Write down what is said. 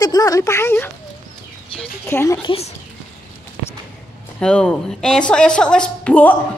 Tipno lipah ya. Gak enak, guys. Oh, esuk-esuk wis buk.